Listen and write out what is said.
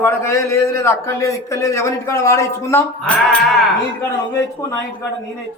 వాడకే లేదు లేదు, అక్కడ లేదు ఇక్కడ లేదు, ఎవరి ఇంటికాడ వాడే ఇచ్చుకుందాం. నీ ఇంటికాడ నువ్వే ఇచ్చుకో, నా ఇంటికాడ నేనే.